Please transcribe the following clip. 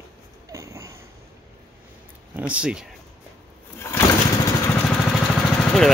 Let's see. Look at